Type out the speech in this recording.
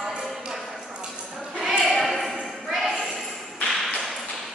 I didn't do my press properly. Okay, that was great.